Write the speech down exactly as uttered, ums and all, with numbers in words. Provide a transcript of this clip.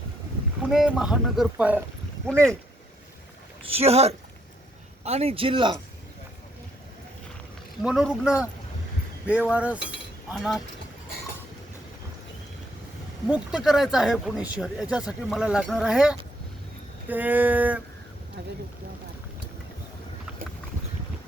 पुणे महानगर पा पुणे शहर आणि जिल्हा मनोरुग्ण, बेवारस, अनाथ मुक्त करायचं आहे पुणे शहर. याच्यासाठी मला लागणार आहे ते.